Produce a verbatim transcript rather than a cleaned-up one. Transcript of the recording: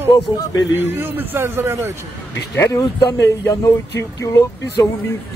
Povo feliz. E o Mistérios da Meia-Noite? Mistérios da Meia-Noite, que o lobisomem.